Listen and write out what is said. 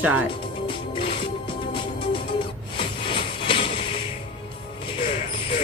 Shot.